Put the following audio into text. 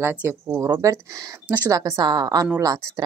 Relație cu Robert. Nu știu dacă s-a anulat.